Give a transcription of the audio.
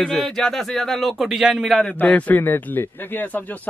मैं ज्यादा से ज्यादा लोग को डिजाइन मिला देता हूँ। डेफिनेटली। देखिए सब जो।